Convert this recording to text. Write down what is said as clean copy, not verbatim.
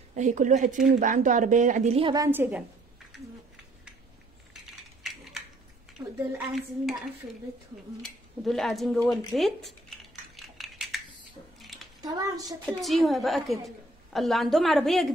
اهي كل واحد فيهم يبقى عنده عربية. عدليها بقى انت يا جنى. ودول قاعدين بقى في بيتهم. ودول قاعدين جوه البيت. طبعا شكل حطيها بقى كده. الله، عندهم عربية.